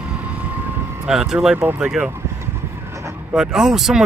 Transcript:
Through light bulb they go. But, oh, someone.